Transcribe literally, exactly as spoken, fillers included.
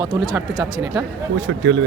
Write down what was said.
কত হলে ছাড়তে চাচ্ছেন এটা? পঁয়ষট্টি হলে।